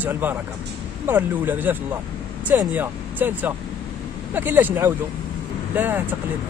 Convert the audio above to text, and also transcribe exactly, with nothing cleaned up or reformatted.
البركة. المرة الأولى بجاف الله، الثانية، الثالثة، ما كاين لاش نعاودوا. لا تقلب.